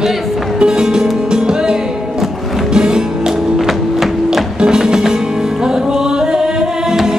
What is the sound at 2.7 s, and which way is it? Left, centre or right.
Music, centre.